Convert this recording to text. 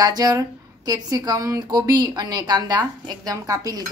ગાજર, કેપ્સિકમ, કોબી અને કાંદા એકદમ કાપી લીધા.